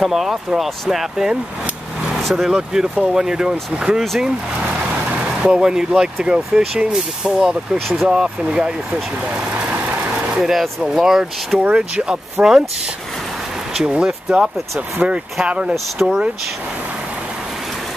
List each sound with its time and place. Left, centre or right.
0.0 s speech: centre
5.4 s speech: centre
10.3 s speech: centre
11.5 s speech: right
13.7 s speech: centre
15.7 s speech: centre